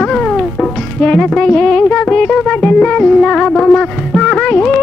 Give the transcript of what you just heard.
எழச ஏங்க விடுவதென்ன லாபமா? ஆஹா.